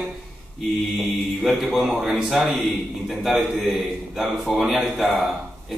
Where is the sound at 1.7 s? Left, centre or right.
Centre.